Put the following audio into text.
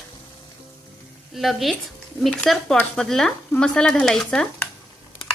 लगेच मिक्सर पॉटमधला मसाला घालायचा.